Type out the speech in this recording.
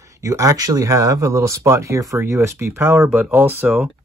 You actually have a little spot here for USB power, but also